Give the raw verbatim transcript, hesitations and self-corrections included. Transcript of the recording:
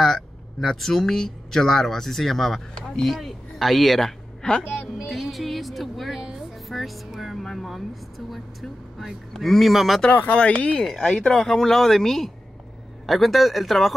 Natsumi Gelato, así se llamaba. Y ahí era. ¿Ah? Didn't you used to work first where my mom used to work too? Like Mi mamá trabajaba ahí, ahí trabajaba a un lado de mí. Hay cuenta, el trabajo.